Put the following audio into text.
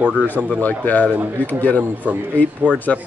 Or something like that, and you can get them from 8 ports up